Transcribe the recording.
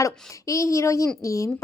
ఈ హీరోయిన్ ఏమి.